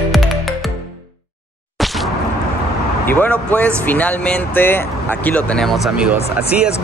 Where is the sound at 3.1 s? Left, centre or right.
Centre.